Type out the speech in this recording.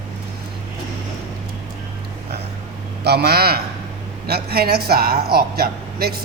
ต่อมา ให้นักศึกษาออกจากเลข